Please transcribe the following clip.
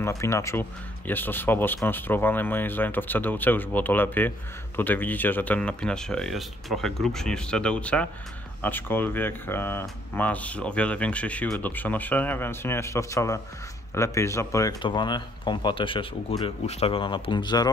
Napinaczu jest to słabo skonstruowane, moim zdaniem to w CDUC już było to lepiej. Tutaj widzicie, że ten napinacz jest trochę grubszy niż w CDUC, aczkolwiek ma o wiele większe siły do przenoszenia, więc nie jest to wcale lepiej zaprojektowane. Pompa też jest u góry ustawiona na punkt 0.